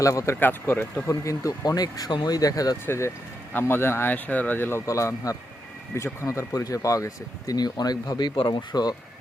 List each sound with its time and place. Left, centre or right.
0.0 s speech: left
0.3 s speech: left
1.0 s speech: left
2.8 s speech: left
4.9 s speech: left